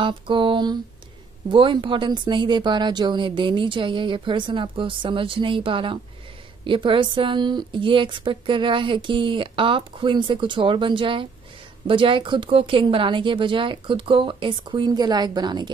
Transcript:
आपको वो इम्पोर्टेंस नहीं दे पा रहा जो उन्हें देनी चाहिए। ये पर्सन आपको समझ नहीं पा रहा। ये पर्सन ये एक्सपेक्ट कर रहा है कि आप क्वीन से कुछ और बन जाए, बजाय खुद को किंग बनाने के बजाय खुद को इस क्वीन के लायक बनाने के।